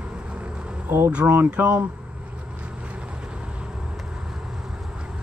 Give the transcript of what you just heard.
All drawn comb.